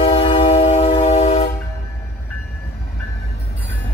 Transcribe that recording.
(no speech)